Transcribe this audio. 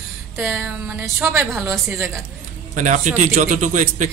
তা মানে সবাই ভালো আছে এই জায়গা। মানে আপনি ঠিক যতটুকু এক্সপেক্ট।